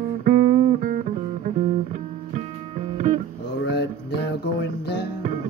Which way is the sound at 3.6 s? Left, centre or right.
Left.